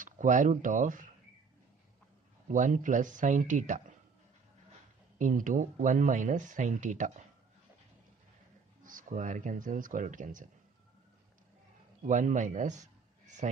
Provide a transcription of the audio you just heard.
Square root of 1 plus sine theta into 1 minus sine theta. Square cancel, square root cancel. 1 minus.